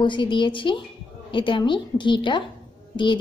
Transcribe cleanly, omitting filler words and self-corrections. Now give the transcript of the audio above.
বসিয়ে দিয়েছি, এতে আমি ঘিটা দিয়ে।